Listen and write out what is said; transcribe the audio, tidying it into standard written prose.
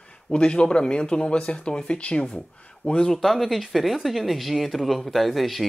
O desdobramento não vai ser tão efetivo. O resultado é que a diferença de energia entre os orbitais EG